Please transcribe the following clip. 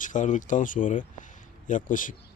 Çıkardıktan sonra yaklaşık